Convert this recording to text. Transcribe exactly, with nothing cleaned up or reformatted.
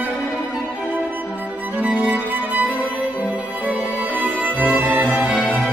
(no speech)